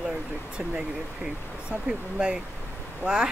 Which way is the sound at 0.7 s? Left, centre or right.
Centre.